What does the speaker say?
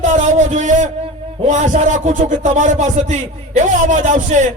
આવવો જોઈએ. હું આશા રાખું છું કે તમારા પાસેથી એવો અવાજ આવશે.